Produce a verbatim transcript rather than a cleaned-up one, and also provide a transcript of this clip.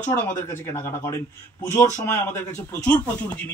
বছর আমাদের কাছে কেনাকাটা করেন, পুজোর সময় আমাদের কাছে প্রচুর প্রচুর জিনিস।